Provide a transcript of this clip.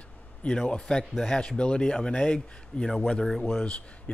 you know, affect the hatchability of an egg, you know, whether it was,